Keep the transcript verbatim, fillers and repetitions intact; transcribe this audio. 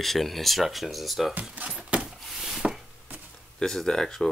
Instructions and stuff. This is the actual.